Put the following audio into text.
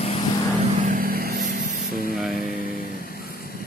Sungai.